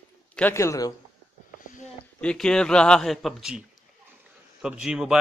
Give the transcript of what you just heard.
क्या खेल रहे हो? ये खेल रहा है PUBG, PUBG mobile.